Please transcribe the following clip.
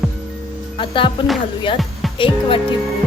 आता आपण घालूयात 1 वाटी गूळ.